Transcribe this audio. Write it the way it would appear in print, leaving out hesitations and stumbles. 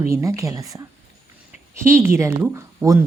ಕೆಲಸ. ಹೀಗಿರಲು ಒಂದು.